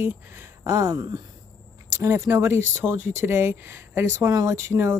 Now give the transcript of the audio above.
And if nobody's told you today, I just want to let you know.